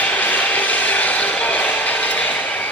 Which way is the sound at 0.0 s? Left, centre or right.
Left.